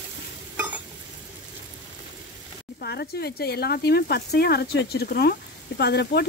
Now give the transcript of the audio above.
இப்போ அரைச்சி வச்ச எல்லாத்தையுமே பச்சையாக அரைச்சி வச்சுருக்குறோம். இப்போ அதில் போட்டு